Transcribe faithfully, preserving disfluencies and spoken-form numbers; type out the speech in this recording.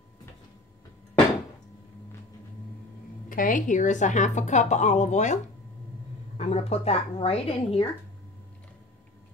Okay, here is a half a cup of olive oil. I'm gonna put that right in here.